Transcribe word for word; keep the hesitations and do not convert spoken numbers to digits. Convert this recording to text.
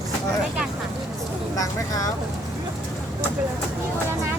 ด้วยกันค่ะ ดังไหมครับ พี่รู้แล้วนะ